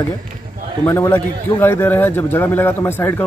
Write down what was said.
लगे। तो मैंने बोला कि क्यों गाड़ी दे रहे हैं, जब जगह मिलेगा तो मैं साइड कर।